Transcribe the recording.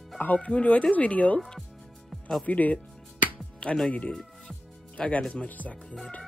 I hope you enjoyed this video. I hope you did. I know you did. I got as much as I could.